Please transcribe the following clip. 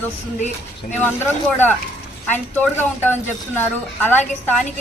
వస్తుంది, మేమందరం కూడా ఆయన తోడుగా ఉంటామని చెప్తున్నారు. అలాగే స్థానిక.